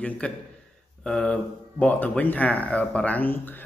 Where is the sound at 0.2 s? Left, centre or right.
Centre.